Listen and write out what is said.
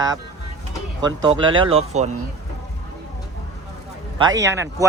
บ ฝนตกเร็วๆ หลบฝน ไปอีหยังนั่น กล้ว